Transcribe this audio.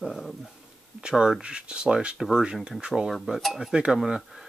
charge slash diversion controller. But I think I'm going to